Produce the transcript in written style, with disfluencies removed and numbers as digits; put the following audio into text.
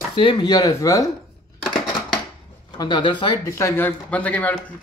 Same here as well. On the other side, this time we have, once again we have to